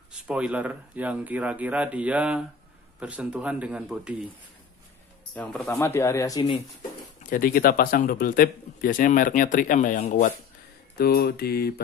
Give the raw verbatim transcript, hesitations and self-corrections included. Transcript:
spoiler yang kira-kira dia bersentuhan dengan bodi. Yang pertama di area sini. Jadi kita pasang double tape, biasanya mereknya tiga M ya yang kuat. Itu di